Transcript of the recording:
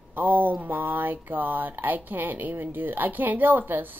Oh my god. I can't deal with this.